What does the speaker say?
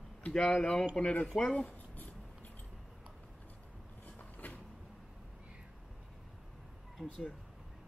Ya le vamos a poner el fuego. Entonces.